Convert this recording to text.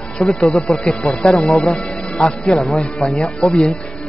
Sobre todo porque exportaron obras hacia la Nueva España o bien